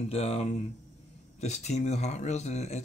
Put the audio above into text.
And this Temu Hot Rails, and